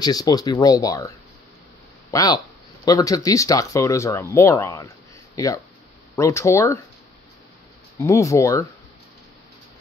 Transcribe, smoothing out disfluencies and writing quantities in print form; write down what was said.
Is supposed to be Rollbar. Wow, whoever took these stock photos are a moron. You got Rotor, Movor,